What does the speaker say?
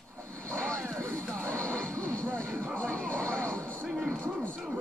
Fire style. Dragon Blade Cloud Singing.